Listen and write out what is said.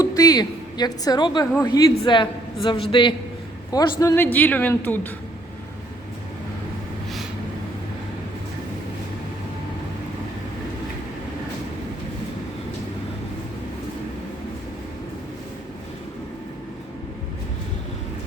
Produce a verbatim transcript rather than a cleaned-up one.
Кути, як це робить Гогідзе завжди. Кожну неділю він тут.